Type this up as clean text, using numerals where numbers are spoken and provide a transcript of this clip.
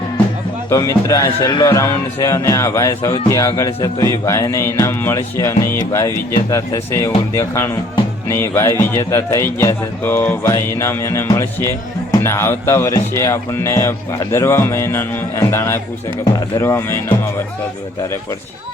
તો મિત્ર, આ છેલ્લો રાઉન્ડ છે અને આ ભાઈ સૌથી આગળ છે, તો એ ભાઈને ઇનામ મળશે અને એ ભાઈ વિજેતા થશે એવું દેખાણું અને એ ભાઈ વિજેતા થઈ ગયા છે. તો ભાઈ ઇનામ એને મળશે અને આવતા વર્ષે આપણને ભાદરવા મહિનાનું એંધાણ આપ્યું છે કે ભાદરવા મહિનામાં વરસાદ વધારે પડશે.